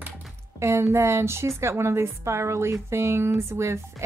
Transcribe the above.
And then she's got one of these spirally things with